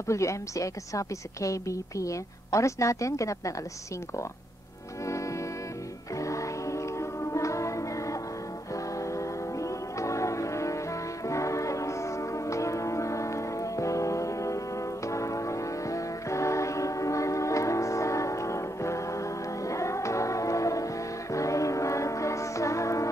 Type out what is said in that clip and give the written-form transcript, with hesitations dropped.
WMCI kasapi sa KBP. Oras natin, ganap ng alas 5.